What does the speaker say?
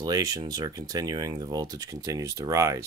Oscillations are continuing, the voltage continues to rise.